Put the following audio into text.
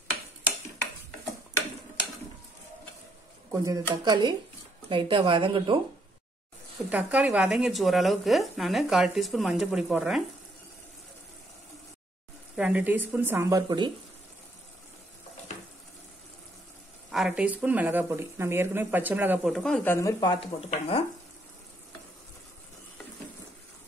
கொஞ்சம் இந்த தக்காளி லைட்டாக வதங்கட்டும். தக்காளி வதங்கிடுச்சு ஓரளவுக்கு. நான் 1/4 டீஸ்பூன் மஞ்சள் பொடி போடுறேன். 2 டீஸ்பூன் சாம்பார் பொடி, 1/2 டீஸ்பூன் மிளகாய் பொடி. நம்ம ஏற்கனவே பச்சை மிளகாய் போட்டிருக்கோம், அதுக்கு தகுந்த மாதிரி பார்த்து போட்டுக்கோங்க.